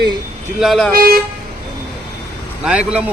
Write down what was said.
జిల్లాల నాయకులము.